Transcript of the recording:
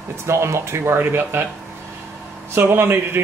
I'm not too worried about that. So what I need to do